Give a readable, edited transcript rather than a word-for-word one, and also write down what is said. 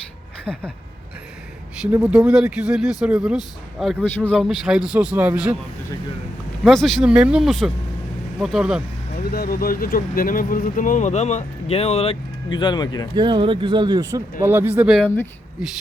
Şimdi bu Dominar 250'yi soruyordunuz. Arkadaşımız almış. Hayırlısı olsun abicim. Tamam, teşekkür ederim. Nasıl şimdi, memnun musun motordan? Abi daha rodajda çok deneme fırsatım olmadı ama genel olarak güzel makine. Genel olarak güzel diyorsun. Vallahi biz de beğendik. İşçi